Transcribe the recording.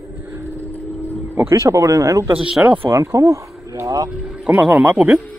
Okay, ich habe aber den Eindruck, dass ich schneller vorankomme. Ja. Komm, mal nochmal probieren.